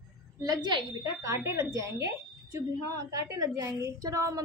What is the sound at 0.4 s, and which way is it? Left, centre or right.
Speech, right.